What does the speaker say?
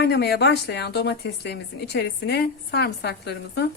Kaynamaya başlayan domateslerimizin içerisine sarımsaklarımızı